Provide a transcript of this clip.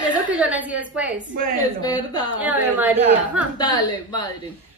Eso que yo nací después. Bueno. Es verdad. Ave María. Dale, madre.